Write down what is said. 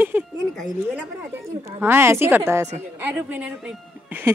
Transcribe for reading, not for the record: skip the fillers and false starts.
इनका ही लिए लग रहा है इनका। हाँ ऐसे ही करता है ऐसे। Aeroplane aeroplane.